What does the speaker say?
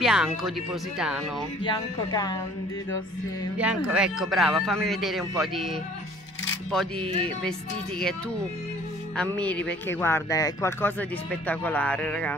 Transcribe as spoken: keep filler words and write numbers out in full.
Bianco di Positano. Bianco candido, sì. Bianco, ecco, brava, fammi vedere un po' di, un po' di vestiti che tu ammiri, perché guarda, è qualcosa di spettacolare, ragazzi.